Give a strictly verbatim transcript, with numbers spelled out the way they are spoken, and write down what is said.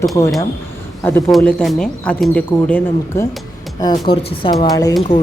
കോരാം. അതുപോലെ തന്നെ അതിന്റെ കൂടെ നമുക്ക് കുറച്ച് സവാളയും കൂടി.